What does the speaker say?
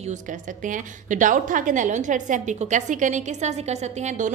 Use कर सकते हैं। तो डाउट था कि नायलॉन थ्रेड से हम पीको कैसे करें, किस तरह से कर सकते हैं, दोनों।